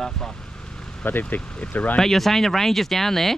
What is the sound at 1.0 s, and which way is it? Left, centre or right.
Speech, left.